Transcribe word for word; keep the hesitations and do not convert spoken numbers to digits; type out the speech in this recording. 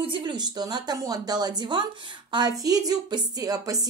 Удивлюсь, что она тому отдала диван, а Федю посте-